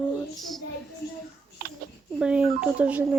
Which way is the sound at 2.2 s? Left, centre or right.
Centre.